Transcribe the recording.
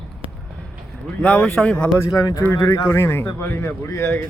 না, অবশ্য আমি ভালো ছিলাম, আমি চুরি টুরি করি নাই। পারি না, বুড়ি হয়ে গেছে।